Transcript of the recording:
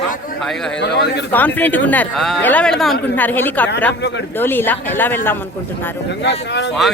హాయిగా హైదరాబాద్కి. కాన్ఫిడెంట్గా ఉన్నారు. ఎలా వెళదాం అనుకుంటున్నారు? హెలికాప్టరా, డోలీలా, ఎలా వెళ్దాం అనుకుంటున్నారు? స్వామి.